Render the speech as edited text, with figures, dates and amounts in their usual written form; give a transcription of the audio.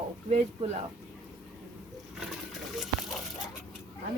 Veg pulao.